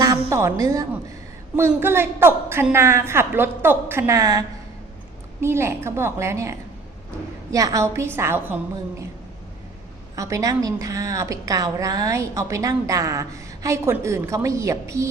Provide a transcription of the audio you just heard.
ามต่อเนื่อง มึงก็เลยตกคณาขับรถตกคณา นี่แหละเขาบอกแล้วเนี่ย อย่าเอาพี่สาวของมึงเนี่ย เอาไปนั่งนินทาเอาไปกล่าวร้าย เอาไปนั่งด่า ให้คนอื่นเขามาเหยียบพี่